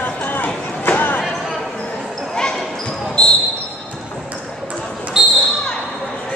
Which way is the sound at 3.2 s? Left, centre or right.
Centre.